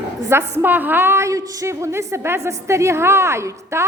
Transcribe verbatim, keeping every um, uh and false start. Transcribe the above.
Засмагаючи, вони себе застерігають. Так?